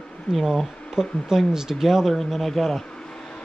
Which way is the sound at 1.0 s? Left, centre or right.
Centre.